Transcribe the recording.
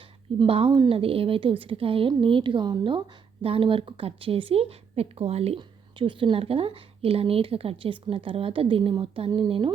బాగున్నది ఏవైతే ఉసిరికాయ నీట్గా ఉందో దాని వరకు కట్ చేసి పెట్టుకోవాలి. చూస్తున్నారు కదా, ఇలా నీట్గా కట్ చేసుకున్న తర్వాత దీన్ని మొత్తాన్ని నేను.